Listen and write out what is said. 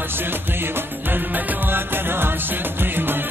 ܥܫܩܝ ܗܘܐ، ܠܐܢ ܡܬܘ̈ܬܢ ܥܫܩܝ ܗܘܐ.